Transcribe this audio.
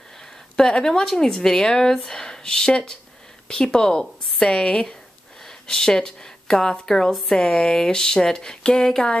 But I've been watching these videos, shit people say, shit goth girls say, shit gay guys